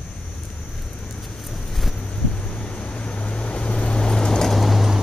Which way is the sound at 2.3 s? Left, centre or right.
Left.